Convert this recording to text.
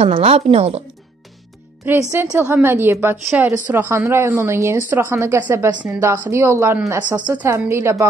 Kanala abunə olun. Prezident İlham Əliyev Bakı şəhəri Suraxanı rayonunun Yeni Suraxanı qəsəbəsinin daxili yollarının əsaslı təmiri ilə bağlı.